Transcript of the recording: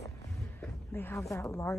They have that large.